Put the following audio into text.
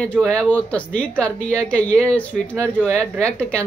जो है वो तस्दीक कर दी है कि ये स्वीटनर जो है डायरेक्ट।